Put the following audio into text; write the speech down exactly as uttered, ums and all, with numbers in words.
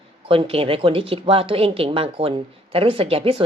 คนเก่งหรือคนที่คิดว่าตัวเองเก่งบางคนจะรู้สึกอยากพิสูจน์